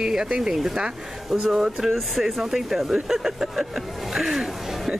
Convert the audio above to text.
atendendo, tá? Os outros, vocês vão tentando.